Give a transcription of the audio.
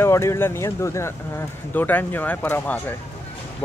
Body builder नहीं है, दो टाइम जिम आए पर हम आ गए।